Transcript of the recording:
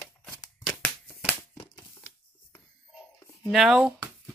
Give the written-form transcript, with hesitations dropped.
No?